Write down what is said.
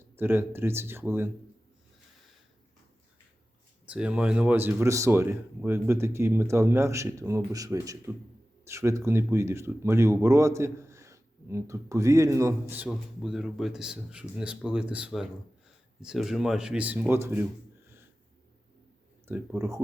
30 хвилин. Це я маю на увазі в ресорі, бо якби такий метал м'якший, то воно би швидше. Тут швидко не поїдеш, тут малі обороти, тут повільно все буде робитися, щоб не спалити сверла. І це вже маєш 8 отворів. То й порахуй.